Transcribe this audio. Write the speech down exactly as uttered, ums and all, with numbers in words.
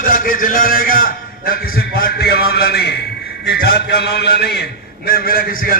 जाके जिला रहेगा। या किसी पार्टी का मामला नहीं है, कि जात का मामला नहीं है, नहीं मेरा किसी का।